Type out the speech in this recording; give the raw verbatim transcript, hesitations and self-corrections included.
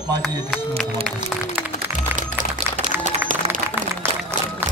맞이해 주시면 고맙겠습니다.